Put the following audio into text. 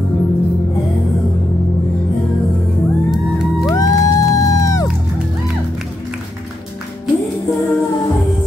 Hello, hello. With the lights.